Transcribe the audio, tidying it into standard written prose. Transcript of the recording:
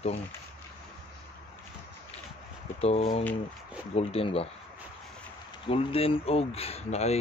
Itong golden ba? Golden og naay.